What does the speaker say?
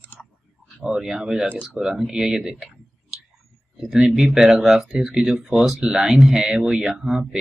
और यहाँ पे जाके इसको रन किया, ये देखें जितने भी पैराग्राफ थे उसकी जो फर्स्ट लाइन है वो यहाँ पे।